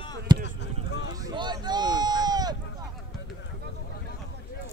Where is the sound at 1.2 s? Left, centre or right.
Centre.